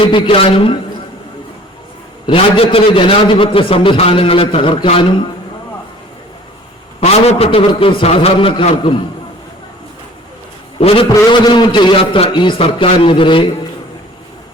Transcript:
പ്പിക്കാനും രാജ്യത്തിലെ ജനാധിപത്യ സംവിധാനങ്ങളെ തകർക്കാനും പാവപ്പെട്ടവർക്കും സാധാരണക്കാർക്കും ഒരു പ്രയോജനവും ചെയ്യാത്ത ഈ സർക്കാരിനെതിരെ.